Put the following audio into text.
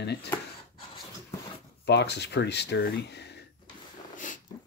In it. Box is pretty sturdy.